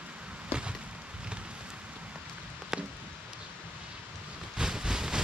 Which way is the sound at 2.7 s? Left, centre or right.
Centre.